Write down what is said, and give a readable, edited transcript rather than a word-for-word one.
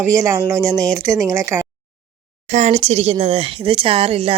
അവിയലാണല്ലോ ഞാൻ നേരത്തെ നിങ്ങളെ കാണിച്ചിരിക്കുന്നത്. ഇത് ചാറില്ല.